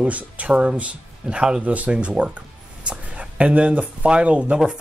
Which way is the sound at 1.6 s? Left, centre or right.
Right.